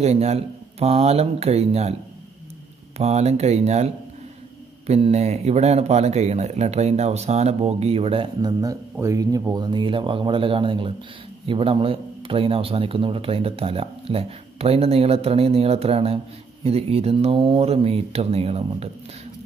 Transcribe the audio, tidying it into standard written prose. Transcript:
കഴിഞ്ഞാൽ പാലം കഴിഞ്ഞാൽ പിന്നെ ഇവിടെയാണ് പാലം കഴിയണത് അല്ലേ. ട്രെയിനിന്റെ അവസാന ബോഗി ഇവിടെ നിന്ന് ഒഴിഞ്ഞു പോകുന്നത്. നീല ഭാഗമടല കാണുക നിങ്ങൾ. ഇവിടെ നമ്മൾ ട്രെയിൻ അവസാനിക്കുന്നു. ഇവിടെ ട്രെയിനിന്റെ തല അല്ലേ. ട്രെയിനിന്റെ നീളം എത്രയാണ്? ഈ നീളം എത്രയാണ്? ഇത് 200 മീറ്റർ നീളമുണ്ട്.